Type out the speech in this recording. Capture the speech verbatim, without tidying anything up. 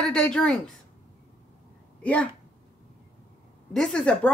Saturday Dreams. Yeah. This is a broke.